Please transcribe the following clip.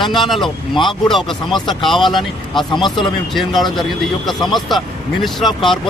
తెలంగాణలో మాకు కూడా ఒక సంస్థ కావాలని ఆ సంస్థలో మేము చేంజ్ కావడం జరిగింది. ఈ యొక్క సంస్థ మినిస్టర్ ఆఫ్